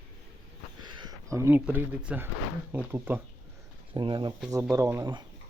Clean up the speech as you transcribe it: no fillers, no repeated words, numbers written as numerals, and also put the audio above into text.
А мені прийдеться отут. Це, мабуть, позабирав, наверное.